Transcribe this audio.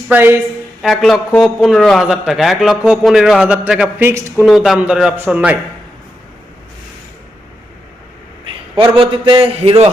Price 1,15,000 টাকা, 1,15,000 টাকা fixed, কোনো দাম দরের অপশন নাই। পরবর্তীতে হিরো।